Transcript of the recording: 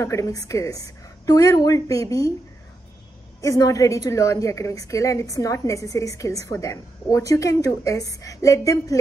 Academic skills. 2-year-old baby is not ready to learn the academic skill and it's not necessary skills for them. What you can do is let them play.